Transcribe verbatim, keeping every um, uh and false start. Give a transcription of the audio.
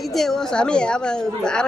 जे होस्, हामी अब।